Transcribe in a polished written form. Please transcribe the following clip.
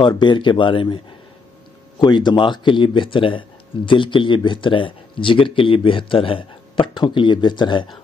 और बेर के बारे में कोई दिमाग के लिए बेहतर है, दिल के लिए बेहतर है, जिगर के लिए बेहतर है, पट्ठों के लिए बेहतर है।